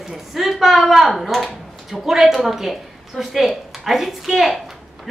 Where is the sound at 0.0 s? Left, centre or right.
Centre.